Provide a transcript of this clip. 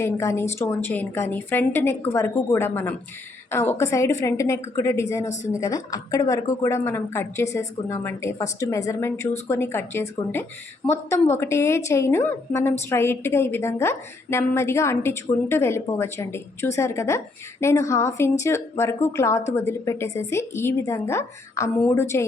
Chain కానీ stone chain కానీ front neck వరకు కూడా మనం ఒక side front neck కూడా డిజైన్ వస్తుంది కదా, అక్కడ వరకు కూడా మనం కట్ చేసేసుకున్నామంటే ఫస్ట్ మెజర్మెంట్ చూసుకొని కట్ చేసుకుంటే మొత్తం ఒకటే చైన్ మనం స్ట్రైట్గా ఈ విధంగా నెమ్మదిగా అంటించుకుంటూ వెళ్ళిపోవచ్చండి. చూసారు కదా, నేను హాఫ్ ఇంచ్ వరకు క్లాత్ వదిలిపెట్టేసేసి ఈ విధంగా ఆ మూడు చైన్.